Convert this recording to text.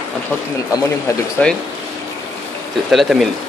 هنحط من ال ammonium hydroxide 3 مللي.